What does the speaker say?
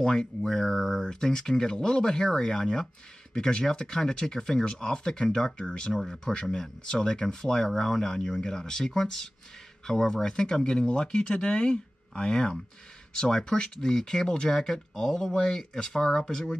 Point where things can get a little bit hairy on you because you have to kind of take your fingers off the conductors in order to push them in so they can fly around on you and get out of sequence. However, I think I'm getting lucky today. I am. So I pushed the cable jacket all the way as far up as it would.